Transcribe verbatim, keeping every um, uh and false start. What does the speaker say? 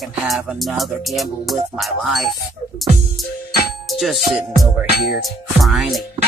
Have another gamble with my life. Just sitting over here crying.